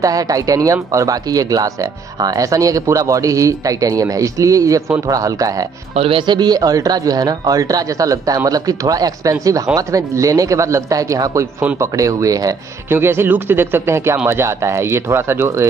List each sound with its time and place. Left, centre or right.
0.0 s speech: right
6.2 s speech: right
12.9 s a man's voice: right